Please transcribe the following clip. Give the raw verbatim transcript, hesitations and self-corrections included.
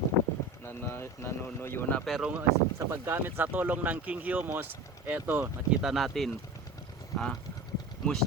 Nan- nanunuyo na. Pero sa paggamit sa tulong ng King Humus, eto, nakita natin. Ah, mus-